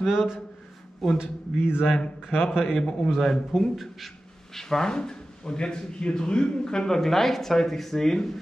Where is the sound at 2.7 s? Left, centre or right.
Centre.